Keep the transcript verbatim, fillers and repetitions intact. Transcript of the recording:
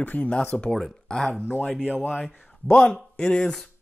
P not supported. I have no idea why, but it is.